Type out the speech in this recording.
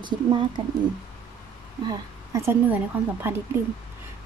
คิดมากกันอีก นะคะอาจจะเหนื่อยในความสัมพันธ์นิดนึง